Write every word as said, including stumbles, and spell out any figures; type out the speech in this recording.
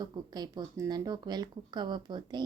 Cook అయిపోతుందండి. ఒకవేళ cook అవ్వకపోతే.